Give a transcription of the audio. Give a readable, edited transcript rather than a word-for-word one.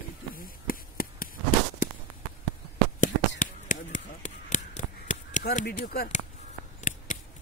कर वीडियो कर।